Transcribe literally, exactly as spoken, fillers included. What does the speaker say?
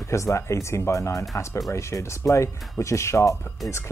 Because of that eighteen by nine aspect ratio display, which is sharp, it's clear.